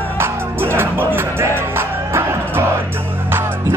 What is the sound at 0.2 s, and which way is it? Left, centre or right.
Music, right.